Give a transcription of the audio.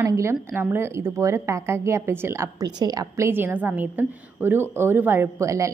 ആണെങ്കിലും നമ്മൾ ഇതുപോലെ പാക്കാക്കി അപ്ലൈ ചെയ്യുന്ന സമയത്തും ഒരു വഴുപ്പ് അല്ല.